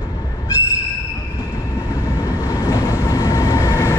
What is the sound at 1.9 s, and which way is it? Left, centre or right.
Train, left.